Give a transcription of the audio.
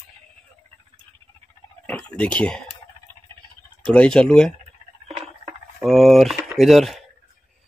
देखिए तुड़ाई चालू है और इधर।